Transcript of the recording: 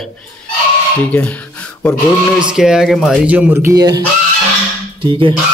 ठीक है। और गुड न्यूज़ क्या है कि हमारी जो मुर्गी है, ठीक है।